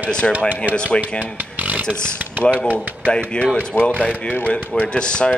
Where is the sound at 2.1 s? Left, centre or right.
Right.